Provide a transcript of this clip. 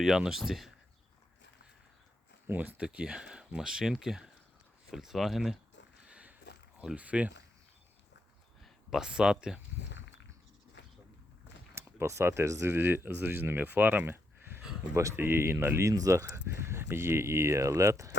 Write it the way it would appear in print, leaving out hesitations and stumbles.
Стояночці. Ось такі машинки, Volkswagen, Гольфи, Пасати. Пасати з різними фарами. Ви бачите, є і на лінзах, є і LED.